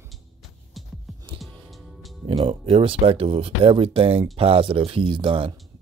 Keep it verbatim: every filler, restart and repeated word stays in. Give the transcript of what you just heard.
You know, irrespective of everything positive he's done.